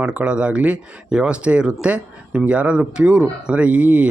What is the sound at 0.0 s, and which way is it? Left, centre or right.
Speech, right.